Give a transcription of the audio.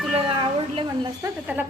तुला आवडले म्हणलास ना, तर त्याला.